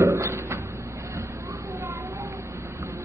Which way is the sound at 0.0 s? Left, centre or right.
Right.